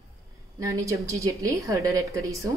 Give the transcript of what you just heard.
નાની ચમચી જેટલી હળદર એડ કરીશું.